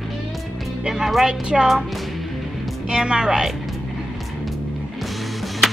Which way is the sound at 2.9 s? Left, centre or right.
Right.